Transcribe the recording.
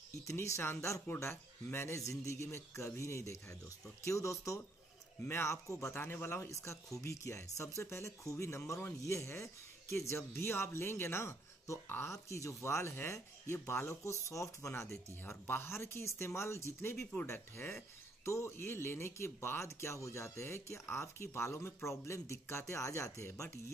इतनी शानदार प्रोडक्ट मैंने ज़िंदगी में कभी नहीं देखा है दोस्तों। क्यों दोस्तों, मैं आपको बताने वाला हूँ इसका खूबी क्या है। सबसे पहले खूबी नंबर 1 ये है कि जब भी आप लेंगे ना तो आपकी जो बाल है ये बालों को सॉफ्ट बना देती है। और बाहर की इस्तेमाल जितने भी प्रोडक्ट है तो ये लेने के बाद क्या हो जाते हैं कि आपकी बालों में प्रॉब्लम दिक्कतें आ जाते हैं, बट।